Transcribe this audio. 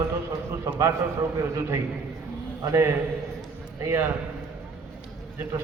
સંસ્કૃત સંભાષણ સ્વરૂપે રજૂ થઈ અને અહીંયા જે.